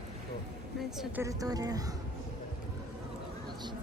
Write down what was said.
На цю територію.